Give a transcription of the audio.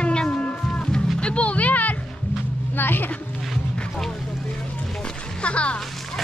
Nu bor vi här. Nej. Haha.